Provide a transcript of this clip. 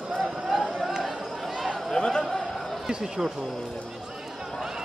سی چوٹو.